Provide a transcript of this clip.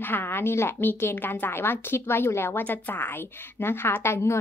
คะนี่แหละมีเกณฑ์การจ่ายว่าคิดไว้อยู่แล้วว่าจะจ่ายนะคะ แต่เงิน